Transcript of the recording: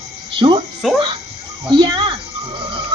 શું? શું? યા.